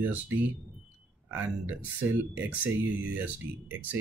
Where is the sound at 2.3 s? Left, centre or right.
Right.